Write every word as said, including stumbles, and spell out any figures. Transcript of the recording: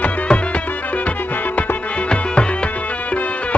(no speech)